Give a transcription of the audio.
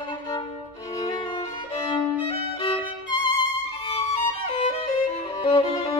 (no speech)